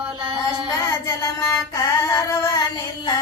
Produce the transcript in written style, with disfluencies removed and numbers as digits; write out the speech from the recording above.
ಅಷ್ಟ ಜಲಮ ಕಲರವನಿಲ್ಲ.